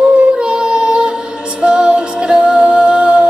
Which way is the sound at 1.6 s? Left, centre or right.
Right.